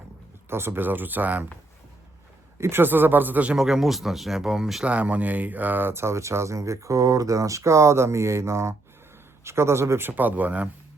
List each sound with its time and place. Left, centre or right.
0.5 s speech: right
2.6 s speech: right
3.5 s speech: centre
4.9 s speech: right
10.1 s speech: right